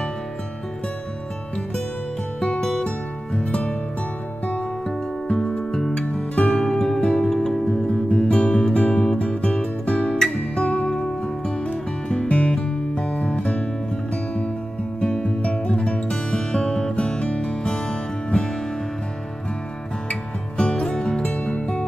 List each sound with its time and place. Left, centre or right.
2.4 s music: left
4.8 s music: centre
6.0 s music: left
6.6 s music: centre
7.0 s music: left
7.2 s music: centre
15.0 s music: left
20.1 s music: left